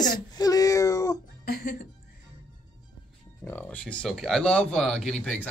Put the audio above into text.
Hello. Oh, she's so cute. I love guinea pigs.